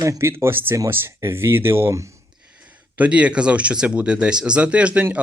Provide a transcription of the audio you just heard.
Під ось цим ось відео. Тоді я казав, що це буде десь за тиждень.